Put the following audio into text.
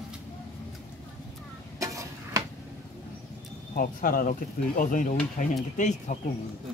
Hok sara rok khe twi ojoi rok khai hingke tei thok.